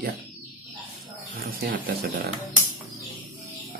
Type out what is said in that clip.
Ya, harusnya ada saudara.